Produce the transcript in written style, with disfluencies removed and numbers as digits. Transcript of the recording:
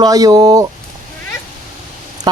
รออยู่